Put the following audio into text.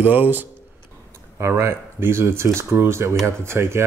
Those. All right, these are the two screws that we have to take out.